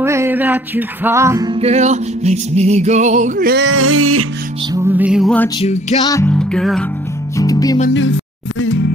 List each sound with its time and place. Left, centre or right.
0.0 s music: centre; by 3.6 s right
3.6 s a sound: right
4.7 s music: centre
5.6 s music: left
6.0 s music: centre
7.3 s music: centre
7.9 s music: left